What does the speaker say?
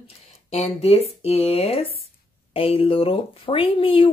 And this is a little preemie